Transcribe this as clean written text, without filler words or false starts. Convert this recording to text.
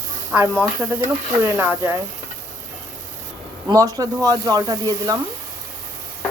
আর মশলাটা যেন পুড়ে না যায়। মশলা ধোয়া জলটা দিয়ে দিলাম।